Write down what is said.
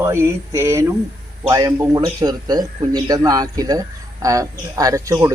ഈ തേനും വയമ്പും കൂടെ ചേർത്ത് കുഞ്ഞിൻ്റെ നാക്കിൽ അരച്ചു.